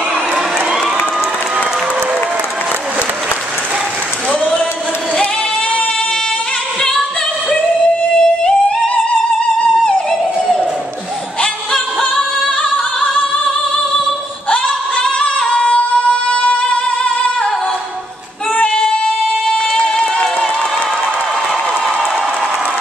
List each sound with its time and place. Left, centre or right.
6.8 s singing: centre
7.7 s music: left
14.5 s singing: left
18.7 s child singing: left
19.4 s a sound: centre